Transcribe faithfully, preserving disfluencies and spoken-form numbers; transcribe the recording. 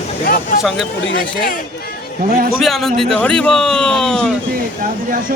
এই ভক্তের সঙ্গে পুরী এসে খুবই আনন্দিত। হরি বল।